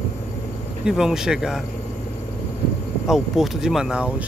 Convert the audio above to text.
E vamos chegar ao Porto de Manaus.